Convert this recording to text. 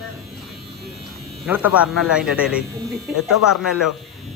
നിങ്ങളെത്താ പറഞ്ഞല്ലോ അതിന്റെ ഇടയില്, എത്താ പറഞ്ഞല്ലോ.